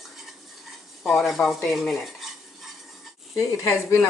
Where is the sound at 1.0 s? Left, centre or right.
Centre.